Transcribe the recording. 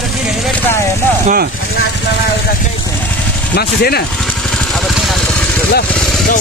मासु थिएन? ल।